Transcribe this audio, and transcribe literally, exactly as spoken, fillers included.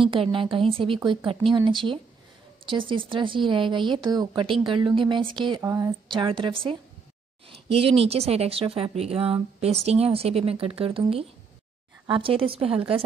करना है, कहीं से भी कोई कट नहीं होना चाहिए, जस्ट इस तरह से ही रहेगा ये। तो कटिंग कर लूँगी मैं इसके चारों तरफ से। ये जो नीचे side extra fabric pasting है उसे भी मैं कट कर दूँगी। आप चाहे तो इस पर हल्का सा।